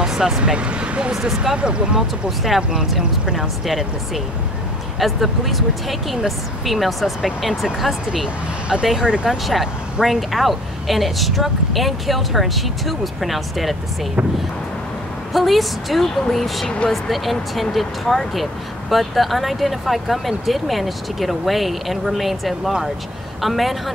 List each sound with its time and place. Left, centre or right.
0.0 s speech: centre
1.1 s speech: centre
2.0 s speech: centre
15.3 s speech: centre